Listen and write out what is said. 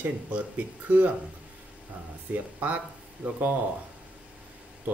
ช่นเปิดปิดเครื่อง เสียบปลั๊กแล้วก็